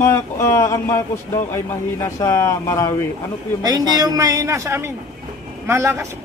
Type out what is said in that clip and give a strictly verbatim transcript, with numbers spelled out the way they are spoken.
Uh, ang Marcos daw ay mahina sa Marawi. Ano po yung Ay, hindi yung mahina sa amin. Malakas.